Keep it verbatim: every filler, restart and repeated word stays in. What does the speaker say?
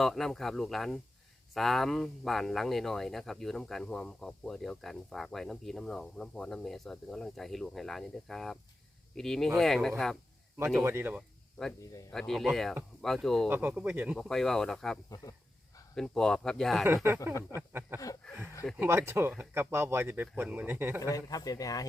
เลาะน้ำครับลูกหลานสามบ้านหลังน้อยๆนะครับอยู่น้ำกันห่วมครอบครัวเดียวกันฝากไว้น้ำพีน้ำนองน้ำพอน้ำแม่ซอยเป็นกำลังใจให้ลูกให้หลานนี่ด้วยครับอยู่ดีไม่แห้งนะครับ มาโจสวัสดีแล้วบ่ ว่า ดีแล้ว สวัสดีแล้วเบ้าโจ เอาผมก็ไม่เห็น บ่ค่อยเว้าหรอกครับ เป็นปอบครับญาติ มาโจกับป้าบอยสิไปป่นมื้อนี้ ถ้าเปลี่ยนไปหา